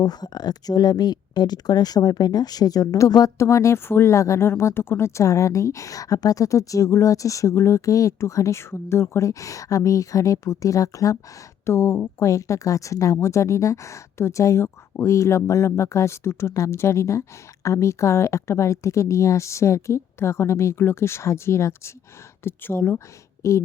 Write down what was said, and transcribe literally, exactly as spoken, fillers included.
Actually আমি edit করার সময় পাই না সেজন্য। তো বর্তমানে ফুল লাগানোর মতো কোনো চারা নেই, আপাতত যেগুলো আছে সেগুলোকে একটুখানি সুন্দর করে আমি এখানে পুঁতে রাখলাম। তো কয়েকটা গাছের নামও জানি না, তো যাই হোক ওই লম্বা লম্বা গাছ দুটো নাম জানি না, আমি একটা বাড়ি থেকে নিয়ে আসছি আর কি। তো এখন আমি এগুলোকে সাজিয়ে রাখছি। তো চলো এই।